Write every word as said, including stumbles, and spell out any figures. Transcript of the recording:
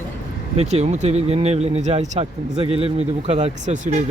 Peki Umut Evirgen'in evleneceği hiç aklınıza gelir miydi bu kadar kısa sürede?